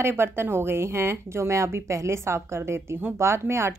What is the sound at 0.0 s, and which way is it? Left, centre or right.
A woman's voice, right.